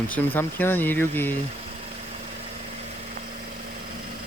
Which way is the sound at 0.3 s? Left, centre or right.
Centre.